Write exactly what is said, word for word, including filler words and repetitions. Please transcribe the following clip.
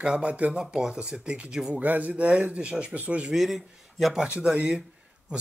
Batendo na porta. Você tem que divulgar as ideias, deixar as pessoas virem e a partir daí.